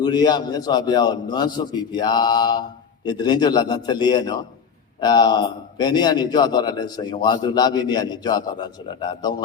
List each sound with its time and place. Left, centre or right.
0.0 s a man's voice: centre